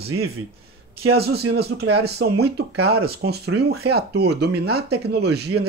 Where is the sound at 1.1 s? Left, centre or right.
Right.